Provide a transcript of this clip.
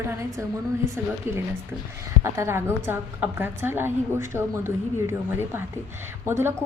आणायचं म्हणून हे सगळं केलेलं असतं. आता राघवचा अपघात झाला ही गोष्ट मधू ही व्हिडिओमध्ये पाहते. मधूला खूप.